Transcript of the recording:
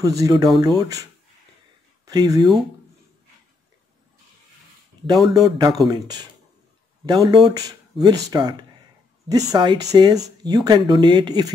Zero download, preview, download document. Download will start. This site says you can donate if